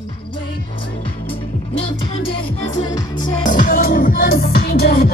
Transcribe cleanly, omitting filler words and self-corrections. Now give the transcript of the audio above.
Wait, no time to hesitate. No run seem to.